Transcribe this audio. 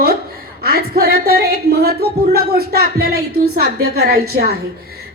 आज खरं तर एक महत्त्वपूर्ण गोष्ट आपल्याला इथून साध्य करायची आहे.